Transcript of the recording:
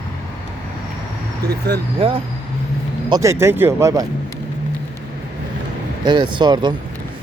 Trifel. Yeah. Okay, thank you. Bye bye. Evet, sordum.